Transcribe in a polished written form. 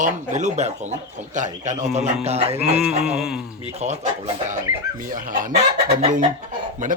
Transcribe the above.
อมในรูปแบบของไก่การออกกำลังกายตั้งแต่เช้ามีคอร์สออกกำลังกาย มีอาหารบำรุงเหมือน